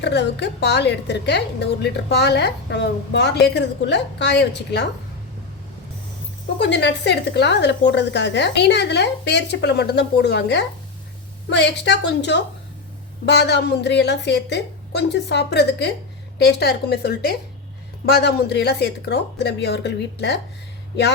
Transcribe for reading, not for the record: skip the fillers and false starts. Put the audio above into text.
அளவுக்கு பால் எடுத்திருக்கேன். இந்த 1 லிட்டர் பாலை நம்ம பால் வேகிறதுக்குள்ளே காய வச்சுக்கலாம். இப்போ கொஞ்சம் நட்ஸ் எடுத்துக்கலாம் அதில் போடுறதுக்காக. மெயினாக இதில் பேரிச்சப்பழம் மட்டும்தான் போடுவாங்க. நம்ம எக்ஸ்ட்ரா கொஞ்சம் பாதாம் முந்திரியெல்லாம் சேர்த்து கொஞ்சம் சாப்பிட்றதுக்கு டேஸ்ட்டாக இருக்குமே சொல்லிட்டு பாதாம் முந்திரியெல்லாம் சேர்த்துக்கிறோம். நபி அவர்கள் வீட்டில்.